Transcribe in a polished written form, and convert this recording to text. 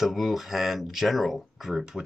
The Wuhan General Group, which